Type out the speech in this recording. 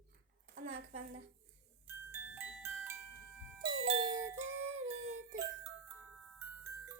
Ana bende.